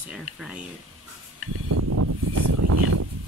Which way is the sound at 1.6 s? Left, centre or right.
Right.